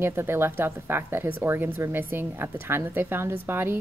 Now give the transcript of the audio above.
That they left out the fact that his organs were missing at the time that they found his body.